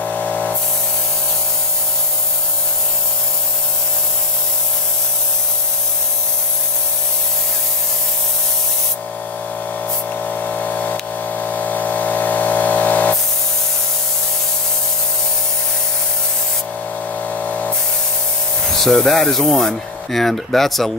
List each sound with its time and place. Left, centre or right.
0.0 s spray: left
10.1 s a sound: left
17.2 s spray: left
18.8 s speech: centre